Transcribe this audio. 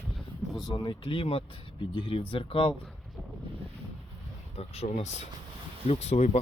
Двозонний клімат, підігрів дзеркал. Так що у нас люксовий.